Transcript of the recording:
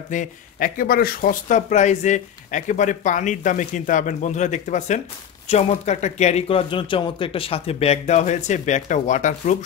আপনি একেবারে সস্তা প্রাইসে একেবারে পানির দামে কিনতে পারবেন। বন্ধুরা দেখতে পাচ্ছেন চমৎকার একটা ক্যারি করার জন্য চমৎকার একটা সাথে ব্যাগ দেওয়া হয়েছে। ব্যাগটা ওয়াটারপ্রুফ।